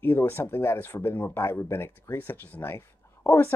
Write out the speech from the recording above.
Either with something that is forbidden by rabbinic decree, such as a knife, or with